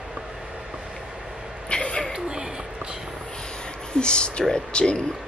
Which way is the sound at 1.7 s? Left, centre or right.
Left.